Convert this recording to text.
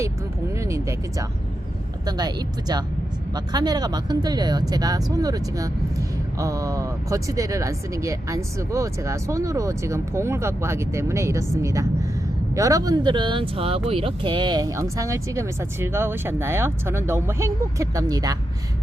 이쁜 복륜인데, 그죠? 어떤가요? 이쁘죠? 막 카메라가 막 흔들려요. 제가 손으로 지금 거치대를 안 쓰는 게 안 쓰고 제가 손으로 지금 봉을 갖고 하기 때문에 이렇습니다. 여러분들은 저하고 이렇게 영상을 찍으면서 즐거우셨나요? 저는 너무 행복했답니다.